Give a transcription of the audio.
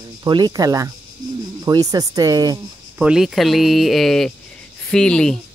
Πολύ καλά. Που είσαστε πολύ καλοί φίλοι.